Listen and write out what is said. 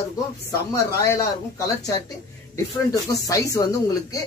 இருக்கும், செம்ம ராயலா இருக்கும். Colour chart different இருக்கும். சைஸ் வந்து உங்களுக்கு.